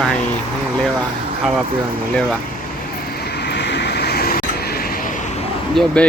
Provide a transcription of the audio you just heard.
હું લેવા, ખાવા પીવાનું લેવા. જો બે.